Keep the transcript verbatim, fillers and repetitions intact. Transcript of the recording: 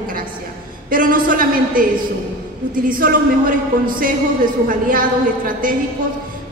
Democracia. Pero no solamente eso, utilizó los mejores consejos de sus aliados estratégicos.